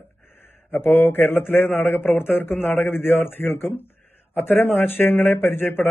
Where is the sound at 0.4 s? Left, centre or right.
Left.